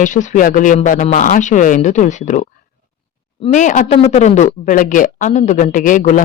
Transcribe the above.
ಯಶಸ್ವಿಯಾಗಲಿ ಎಂಬ ನಮ್ಮ ಆಶಯ ಎಂದು ತಿಳಿಸಿದರು. ಮೇ 19ರಂದು ಬೆಳಗ್ಗೆ 11 ಗಂಟೆಗೆ.